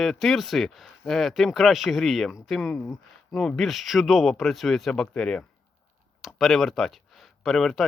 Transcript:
Тирси, тим краще гріє, тим, ну, більш чудово працює ця бактерія. Перевертати. Перевертати.